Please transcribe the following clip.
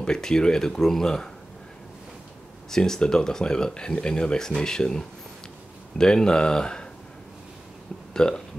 Bacteria at the groomer, since the dog does not have an annual vaccination. Then the